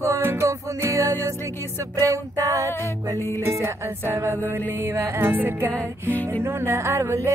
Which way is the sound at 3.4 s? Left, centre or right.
Right.